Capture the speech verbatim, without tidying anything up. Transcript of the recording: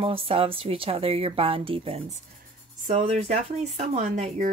Selves to each other, your bond deepens. So there's definitely someone that you're